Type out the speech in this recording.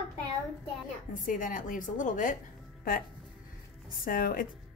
And see, then it leaves a little bit, but so it's.